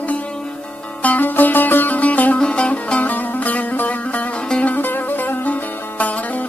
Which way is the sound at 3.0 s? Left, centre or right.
Left.